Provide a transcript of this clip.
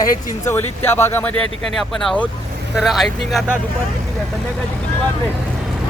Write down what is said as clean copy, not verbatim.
आहे चिंचवली, त्या भागामध्ये या ठिकाणी आपण आहोत. तर I think आता दुपारचे किती, संध्याकाळचे किती वाजले?